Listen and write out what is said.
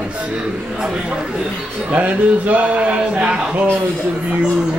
That is all because of you.